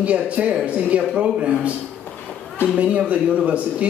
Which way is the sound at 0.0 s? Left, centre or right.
Right.